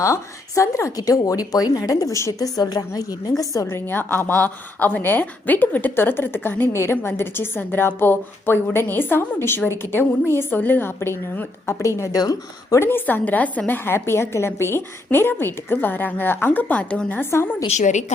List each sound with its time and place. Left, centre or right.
0.0 s speech: left
2.6 s a woman's voice: left
12.1 s speech: left
12.8 s a woman's voice: left